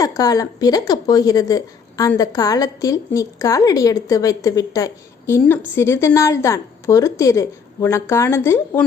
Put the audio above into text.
காலம் பிறக்கப் போகிறது. அந்த காலத்தில் நீ காலடி எடுத்து வைத்து விட்டாய். இன்னும் சிறிது நாள்தான் பொறுத்திரு. உனக்கானது உன்